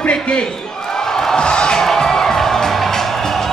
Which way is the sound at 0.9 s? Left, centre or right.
Centre.